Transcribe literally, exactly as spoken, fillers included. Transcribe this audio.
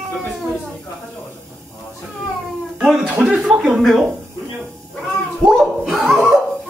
옆에 수건 있으니까 하죠, 하죠. 아, 시작해주세요. 와, 이거 젖을 수밖에 없네요? 그럼요. 오!